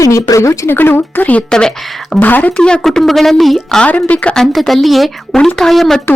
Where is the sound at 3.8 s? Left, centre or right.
Left.